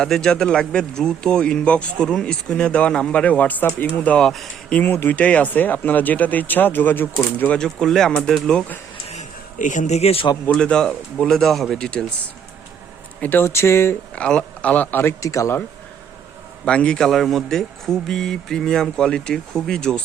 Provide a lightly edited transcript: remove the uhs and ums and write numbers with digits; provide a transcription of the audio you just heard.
যাদের যাদের লাগবে দ্রুত ইনবক্স করুন, স্ক্রিনে দেওয়া নাম্বারে হোয়াটসঅ্যাপ, ইমু দুইটাই আছে। আপনারা যেটাতে ইচ্ছা যোগাযোগ করুন। যোগাযোগ করলে আমাদের লোক এখান থেকে সব বলে দেওয়া হবে ডিটেলস। এটা হচ্ছে আরেকটি কালার, বাঙ্গি কালারের মধ্যে, খুবই প্রিমিয়াম কোয়ালিটির, খুবই জোস।